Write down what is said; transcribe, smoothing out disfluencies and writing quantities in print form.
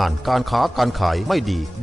านการค้าการขายไม่ดี